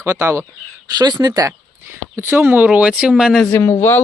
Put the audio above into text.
Хватало. Щось не те. У цьому році в мене зимувало.